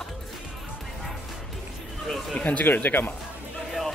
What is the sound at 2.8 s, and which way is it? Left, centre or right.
Speech, left.